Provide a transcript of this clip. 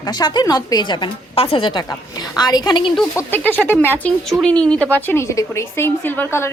সাথে নথ পেয়ে যাবেন 5000 টাকা। আর এখানে কিন্তু প্রত্যেকটার সাথে ম্যাচিং চুড়ি নিয়ে নিতে পারছেন। এই যে দেখুন, এই same silver colour.